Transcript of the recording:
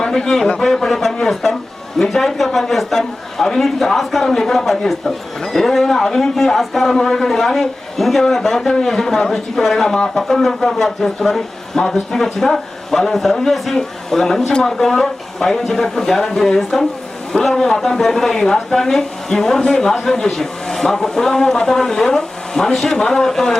మందికి ఉపయోగపడే పని చేస్తాం, నిజాయితీగా పనిచేస్తాం, అవినీతికి ఆస్కారం లేకుండా పనిచేస్తాం. ఏదైనా అవినీతి ఆస్కారం ఉన్నటువంటి కానీ ఇంకేమైనా దౌర్జన్యం చేసి మా దృష్టికి ఎవరైనా మా పక్కన ఉన్నటువంటి వారు చేస్తున్నారని మా దృష్టికి వచ్చినా వాళ్ళని సరిచేసి ఒక మంచి మార్గంలో పయనించేటట్లు గ్యారంటీ చేస్తాం. కులము మతం పేరు మీద ఈ రాష్ట్రాన్ని, ఈ ఊరిని నాశనం చేసి మాకు కులము మతం అని లేదు, మనిషి మానవత్వం.